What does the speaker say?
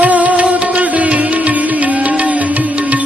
મોતડી.